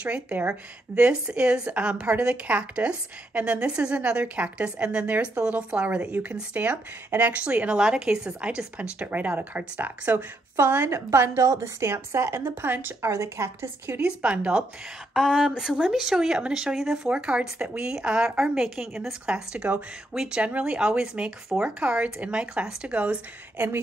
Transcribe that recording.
Right there. This is part of the cactus, and then this is another cactus, and then there's the little flower that you can stamp. And actually, in a lot of cases, I just punched it right out of cardstock. So fun bundle. The stamp set and the punch are the Cactus Cuties bundle. So let me show you. I'm going to show you the four cards that we are making in this class to go. We generally always make four cards in my class to goes, and we